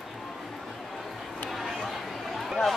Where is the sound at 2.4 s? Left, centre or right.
Centre.